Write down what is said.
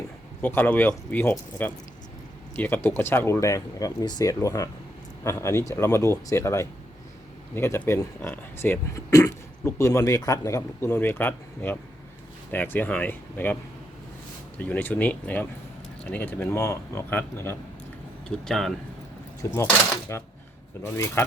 พวกคาราเวล V6 นะครับ เกียร์กระตุกกระชากรุนแรงนะครับ มีเศษโลหะ อ่ะอันนี้เรามาดูเศษอะไร นี่ก็จะเป็นเศษ ลูกปืน one way คลัตช์นะครับ ลูกปืน one way คลัตช์นะครับ แตกเสียหายนะครับ จะอยู่ในชุดนี้นะครับ อันนี้ก็จะเป็นหม้อคลัตช์นะครับ ชุดจาน ชุดหม้อคลัตช์นะครับ ส่วน one way คลัตช์